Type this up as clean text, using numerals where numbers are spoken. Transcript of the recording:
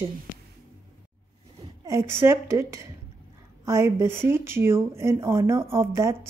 Accept it, I beseech you, in honor of that